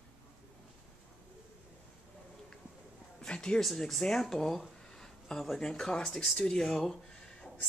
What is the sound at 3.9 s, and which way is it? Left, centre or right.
Speech, centre.